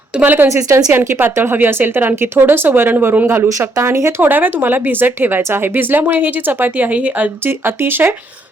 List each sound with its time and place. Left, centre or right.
0.2 s speech: right
0.4 s a woman's voice: right
0.9 s speech: right
7.4 s speech: right